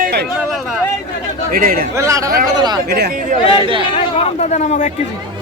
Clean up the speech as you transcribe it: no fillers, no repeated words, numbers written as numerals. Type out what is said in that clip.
এটা এটা এটা। গরমটা দেন আমাকে 1 কেজি।